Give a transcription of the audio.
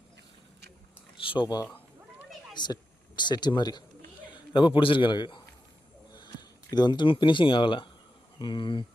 Sofa set மாதிரி ரொம்ப பிடிச்சிருக்கு எனக்கு. இது வந்துட்டு இன்னும் ஃபினிஷிங் ஆகலை.